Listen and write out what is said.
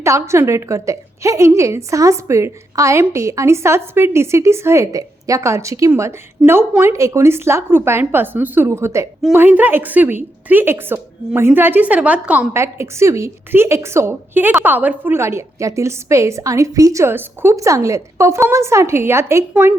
Torque generate करते. हे engine 6 speed IMT आणि 7 स्पीड DCT सह येते. या कारची किंमत 9.19 लाख रुपयांपासून सुरू होते. Mahindra XUV 3XO. महिंद्राची सर्वात कॉम्पॅक्ट XUV 3XO ही एक पॉवरफुल गाडी आहे. यातील स्पेस आणि फीचर्स खूप चांगले आहेत. परफॉर्मन्ससाठी यात 1.